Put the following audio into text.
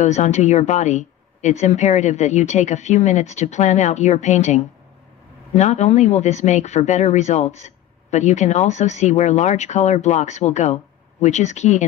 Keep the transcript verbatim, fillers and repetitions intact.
Goes onto your body, it's imperative that you take a few minutes to plan out your painting. Not only will this make for better results, but you can also see where large color blocks will go, which is key in